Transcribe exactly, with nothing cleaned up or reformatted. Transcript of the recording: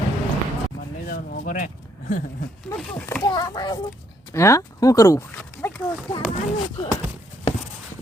મારે લઈ જવાનું કરે. હા, શું કરવું? બધું જવાનું છે.